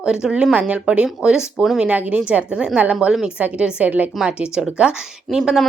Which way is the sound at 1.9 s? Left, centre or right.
Right.